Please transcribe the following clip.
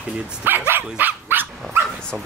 Que ele ia destruir as coisas, tá ligado? Ó, são